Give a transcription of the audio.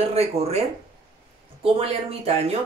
Recorrer como el ermitaño.